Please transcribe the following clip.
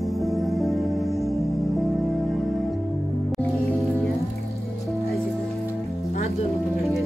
हाथ दोनों पकड़ के।